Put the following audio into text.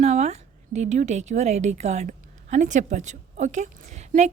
Did you take your ID card అని చెప్పచ్చు. Okay, next.